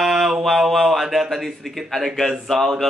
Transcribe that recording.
Wow, ada tadi sedikit ada gazal.